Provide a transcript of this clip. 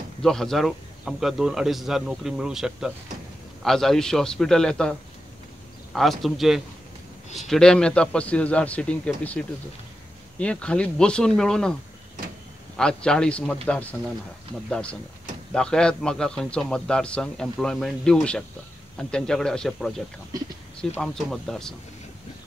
जो हजारो आमकां 2-2.5 हजार नोकरी मेळूं शकता. आज आयुष्य हॉस्पिटल येता, आज तुमचे स्टेडियम येता 25,000 सिटींग कॅपेसिटीचो. हें खाली बसून मेळूना. आज 40 मतदारसंघान आहा, मतदारसंघ दाखयात म्हाका खंयचो मतदारसंघ एम्प्लॉयमेंट दिवं शकता आनी तेंच्या कडेन अशे प्रोजेक्ट आहा. सिर्फ आमचो मतदारसंघ.